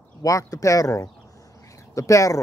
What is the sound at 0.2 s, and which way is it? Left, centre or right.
Speech, left.